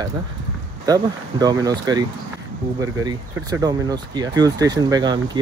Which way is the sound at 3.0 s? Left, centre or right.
Centre.